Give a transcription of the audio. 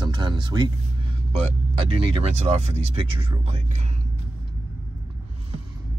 Sometime this week, but I do need to rinse it off for these pictures real quick.